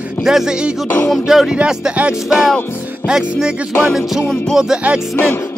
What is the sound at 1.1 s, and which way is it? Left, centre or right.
Speech, centre.